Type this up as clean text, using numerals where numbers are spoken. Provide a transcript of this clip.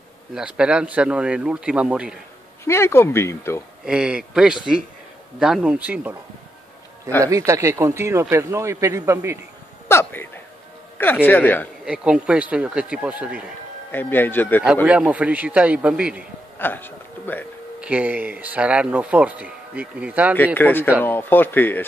La speranza non è l'ultima a morire. Mi hai convinto. E questi danno un simbolo della vita che continua per noi e per i bambini. Va bene. Grazie Adriano. È con questo io che ti posso dire. E mi hai già detto. Auguriamo felicità ai bambini. Ah, esatto, bene. Che saranno forti in Italia che e crescano forti e